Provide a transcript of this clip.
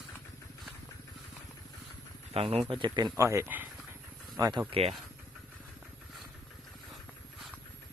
ฝั่งนู้นก็จะเป็นอ้อย อ้อยเท่าแก่